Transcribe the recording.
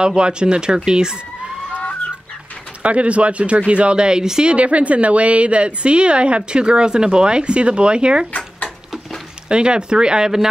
Love watching the turkeys. I could just watch the turkeys all day. Do you see the difference in the way that, see, I have two girls and a boy. See the boy here? I think I have three. I have